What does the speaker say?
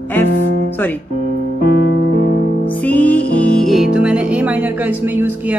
F, sorry C E A। तो मैंने ए minor का इसमें यूज किया।